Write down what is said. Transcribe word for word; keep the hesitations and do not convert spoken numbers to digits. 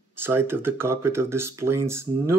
Side of the cockpit of these planes, no.